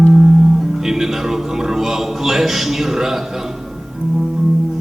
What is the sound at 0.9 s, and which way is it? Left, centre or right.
Music, centre.